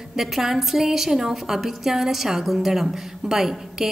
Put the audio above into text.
The translation of Abhijnana Shakuntalam by K.